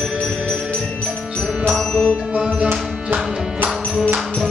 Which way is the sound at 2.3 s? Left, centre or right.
Centre.